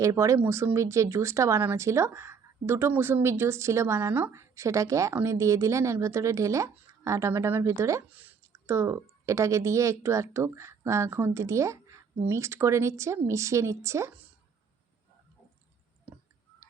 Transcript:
এরপরে মুসুম্বির যে জুসটা বানানো ছিল, দুটো মুসুম্বির জুস ছিল বানানো, সেটাকে উনি দিয়ে দিলেন এর ভেতরে ঢেলে, টমেটোমের ভিতরে। তো এটাকে দিয়ে একটু একটু খুন্তি দিয়ে মিক্সড করে নিচ্ছে, মিশিয়ে নিচ্ছে।